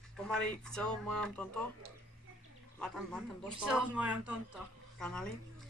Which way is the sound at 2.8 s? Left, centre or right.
Centre.